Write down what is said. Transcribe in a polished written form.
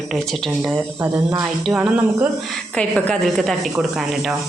ഇട്ട് വെച്ചിട്ടുണ്ട്. അപ്പോൾ അതൊന്നായിട്ട് വേണം നമുക്ക് കയ്പ്പക്ക അതിലേക്ക് തട്ടി കൊടുക്കാൻ കേട്ടോ.